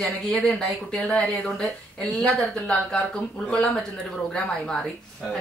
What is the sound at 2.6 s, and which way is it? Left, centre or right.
Speech, centre.